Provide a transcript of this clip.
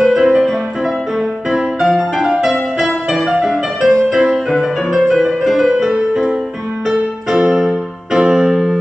(no speech)